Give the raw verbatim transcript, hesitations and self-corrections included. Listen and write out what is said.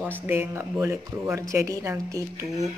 Awas deh, nggak boleh keluar. Jadi nanti tuh.